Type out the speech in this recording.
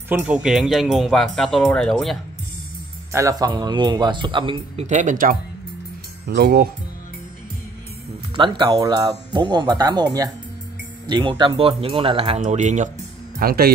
Full phụ kiện, dây nguồn và catalog đầy đủ nha. Đây là phần nguồn và xuất âm biến thế bên trong. Logo. Đánh cầu là 4 ôm và 8 ôm nha. Điện 100V, những con này là hàng nội địa Nhật, hãng Tri.